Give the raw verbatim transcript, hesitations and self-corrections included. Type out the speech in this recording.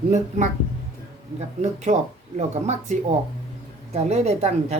นึกมัก ครับนึกชอบแล้วก็มักสิออก ก็เลยได้ตั้งฉา